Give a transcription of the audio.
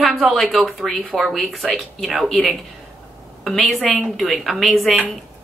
Sometimes I'll like go 3-4 weeks, like, you know, eating amazing, doing amazing.